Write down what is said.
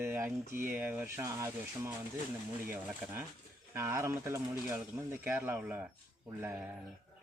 5 வருஷம் 6 வருஷமாக வந்து இந்த மூலிகை வளர்க்குறேன். நான் ஆரம்பத்தில் மூலிகை வளர்க்கும்போது இந்த கேரளாவில் உள்ள.